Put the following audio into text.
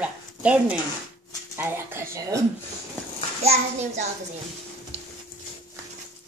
Third name, Alakazam. Yeah, his name's Alakazam.